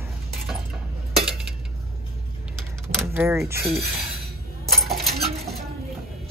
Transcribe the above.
They're very cheap.